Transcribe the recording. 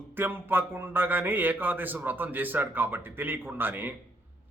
గుర్తింపకుండగానే ఏకాదశి వ్రతం చేశాడు కాబట్టి తెలియకుండానే.